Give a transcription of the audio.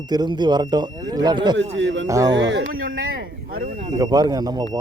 திருந்தி வரட்டும். இல்லாட்டி ஆமாம். இங்கே பாருங்கள், நம்ம.